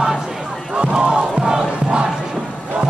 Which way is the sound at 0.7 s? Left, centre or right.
Right.